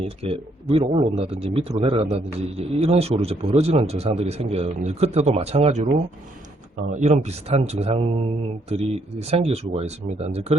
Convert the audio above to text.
이렇게 위로 올라온다든지 밑으로 내려간다든지 이런 식으로 이제 벌어지는 증상들이 생겨요. 이제 그때도 마찬가지로 이런 비슷한 증상들이 생길 수가 있습니다. 이제.